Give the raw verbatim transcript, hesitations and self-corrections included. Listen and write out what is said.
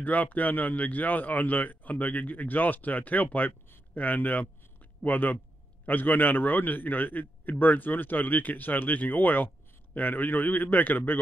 Dropped down on the exhaust on the on the exhaust uh, tailpipe, and uh, well, the I was going down the road, and you know, it, it burned through and it started leaking, started leaking oil, and you know, it making a big.